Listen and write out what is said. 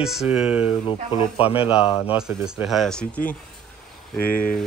Lui Pamela noastră despre Haia City.